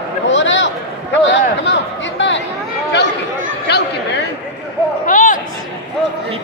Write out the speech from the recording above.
Pull it out. Come on, come on. Get back. Choke him. Choke him, Aaron. Hooks.